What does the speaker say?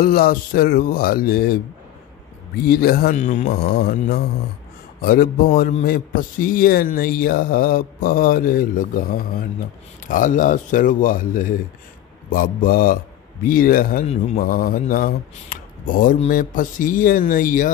सालासर वाले वीर हनुमाना, अरे भंवर में फंसी है नैया पार लगाना। सालासर वाले बाबा वीर हनुमाना, भंवर में फंसी है नैया।